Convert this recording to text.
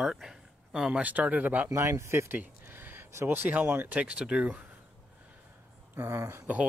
I started about 9:50, so we'll see how long it takes to do the whole.